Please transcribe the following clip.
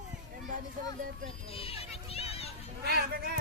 Yang bani saling depet.